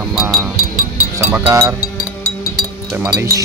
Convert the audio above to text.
Sama pisang bakar, teh manis.